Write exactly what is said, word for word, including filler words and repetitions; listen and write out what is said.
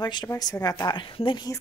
extra bucks, so I got that. And then he's